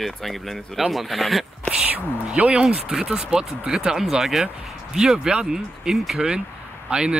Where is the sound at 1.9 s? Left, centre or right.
Right; by 6.2 s centre.